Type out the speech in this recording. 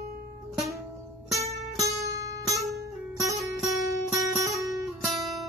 (no speech)